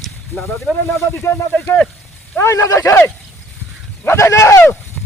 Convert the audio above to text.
নাদা দিল রে, নাদা দিছে, না দিছে, এই না দিছে, না দিল।